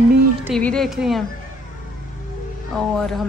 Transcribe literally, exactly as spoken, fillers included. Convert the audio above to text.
Mummy TV देख रही हैं और हम।